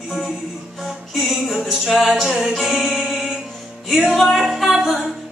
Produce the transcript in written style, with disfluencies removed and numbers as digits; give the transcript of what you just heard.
King of this tragedy. You are heaven.